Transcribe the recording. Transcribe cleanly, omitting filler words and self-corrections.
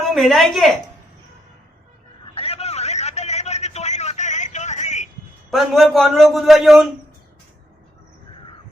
હું મેલાય કે. પણ હું કોનડો કૂદવા ગયો હું.